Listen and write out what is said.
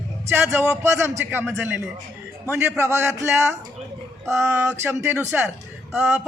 च्या जवळपास आमचे कामं झालेले आहे. म्हणजे प्रभागातल्या क्षमतेनुसार.